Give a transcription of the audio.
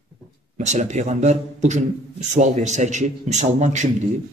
Məsələn, Peyğəmbər bu gün sual versək ki, müsəlman kimdir?